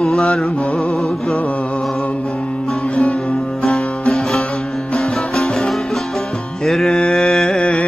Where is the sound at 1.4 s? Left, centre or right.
Left.